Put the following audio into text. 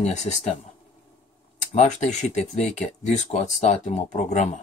Sistemą. Va štai šitaip veikia disko atstatymo programa.